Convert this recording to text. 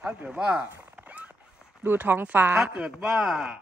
ถ้าเกิดว่า ดูท้องฟ้า ถ้าเกิดว่า